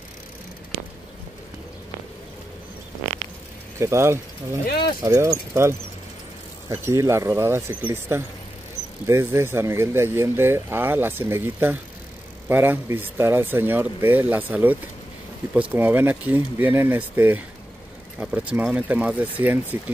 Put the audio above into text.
¿Qué tal? Hola. Adiós. Adiós, ¿qué tal? Aquí la rodada ciclista desde San Miguel de Allende a La Cieneguita para visitar al Señor de la Salud. Y pues como ven aquí vienen aproximadamente más de 100 ciclistas.